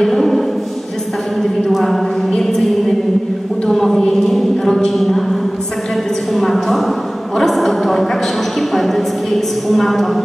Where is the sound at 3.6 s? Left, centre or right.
Centre.